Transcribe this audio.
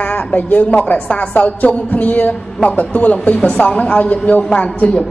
ដែលយើងមករក្សាសីលជុំគ្នាមកទទួលអំពីព្រះសង្ឃហ្នឹងឲ្យញាតិញោមបានជ្រាប។